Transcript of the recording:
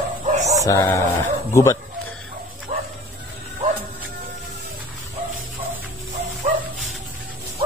Sa gubat.